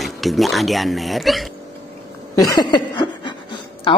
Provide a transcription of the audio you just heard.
ठीक नै आँधी हान्न यार।